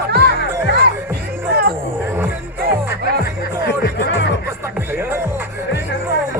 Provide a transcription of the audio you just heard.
Ayun.